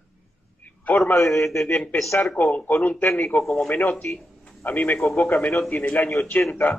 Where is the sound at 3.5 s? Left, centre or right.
Left.